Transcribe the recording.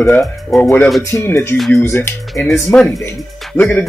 Or whatever team that you're using, and it's money, baby. Look at the